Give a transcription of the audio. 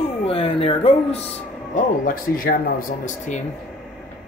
And there it goes. Oh, Alexei Zhamnov's on this team.